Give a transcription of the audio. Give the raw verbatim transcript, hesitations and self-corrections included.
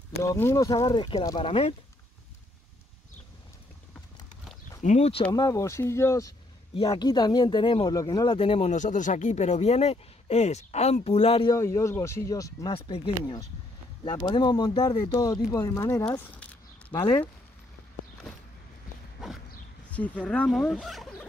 Los mismos agarres que la Paramed. Muchos más bolsillos. Y aquí también tenemos lo que no la tenemos nosotros aquí, pero viene, es ampulario y dos bolsillos más pequeños. La podemos montar de todo tipo de maneras, ¿vale? Si cerramos,